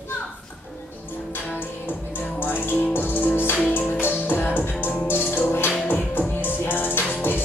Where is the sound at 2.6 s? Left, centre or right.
Left.